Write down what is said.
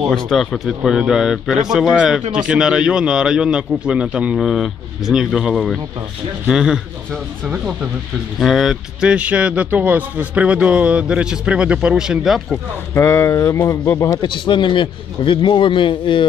Ось так от відповідає. Пересилає тільки на районну, а районна куплена там з ніг до голови. Ну так. Це виклати в Фейсбуці? Те ще до того, з приводу, до речі, з приводу порушень ДАПКу, багаточисленними відмовами.